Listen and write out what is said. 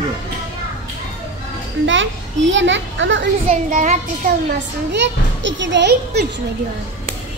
Ben yiyemem ama ön üzerinden hatırı kalmasın diye 2 değil 3 veriyorum.